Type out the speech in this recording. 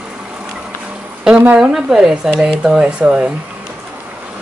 Me da una pereza leer todo eso, eh.